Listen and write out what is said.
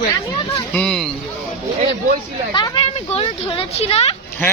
হুম। বাবা, আমি গরু ধরেছি না? হ্যাঁ।